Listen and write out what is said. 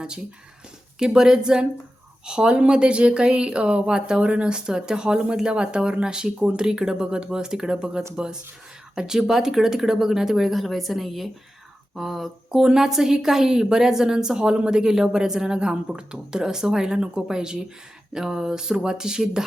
की बरेच जण हॉलमध्ये जे काही वातावरण असतं त्या हॉलमधल्या वातावरणाशी कोणतरी इकडं बघत बस, तिकडं बघत बस, अजिबात इकडं तिकडं बघण्यात वेळ घालवायचा नाही आहे. कोणाचंही काही, बऱ्याच जणांचं हॉलमध्ये गेल्यावर बऱ्याच जणांना घाम फुटतो, तर असं व्हायला नको पाहिजे. सुरुवातीची 10.